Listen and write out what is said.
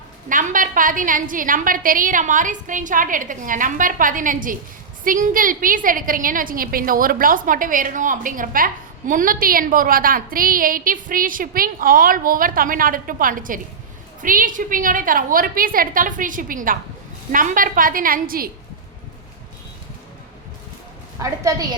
Number 15. Number தெரிகிற மாதிரி screenshot எடுத்துக்கோங்க. Number 15. Single piece எடுக்கிறீங்கன்னு வச்சுங்க. இப்போ இந்த ஒரு ப்ளவுஸ் மட்டும் வேணும் அப்படிங்கிறப்ப 380 ரூபா தான். 380, free shipping all over Tamil Nadu to Pondicherry. Free ஷிப்பிங்கோட தரோம். ஒரு பீஸ் எடுத்தாலும் ஃப்ரீ ஷிப்பிங் தான். நம்பர் 15. அடுத்தது.